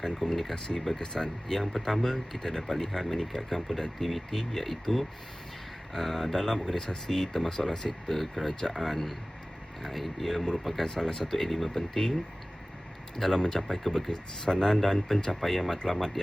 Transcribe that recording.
Komunikasi berkesan. Yang pertama, kita dapat lihat meningkatkan produktiviti, iaitu dalam organisasi termasuklah sektor kerajaan. Ia merupakan salah satu elemen penting dalam mencapai keberkesanan dan pencapaian matlamat.